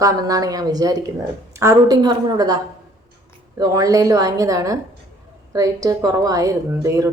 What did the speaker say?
എന്നാണ് ഞാൻ വിചാരിക്കുന്നത്. ആ റൂട്ടിംഗ് ഹോർമോൺ ഇവിടെ ഇത് ഓൺലൈനിൽ വാങ്ങിയതാണ്. റേറ്റ് കുറവായിരുന്നു. ഈ.